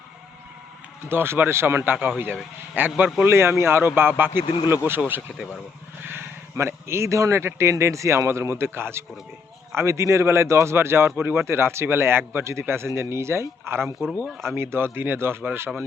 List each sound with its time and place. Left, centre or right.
1.0 s a man's voice: right